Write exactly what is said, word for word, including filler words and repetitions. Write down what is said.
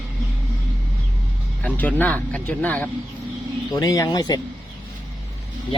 กันชนหน้ากันชนหน้าครับ ตัวนี้ยังไม่เสร็จ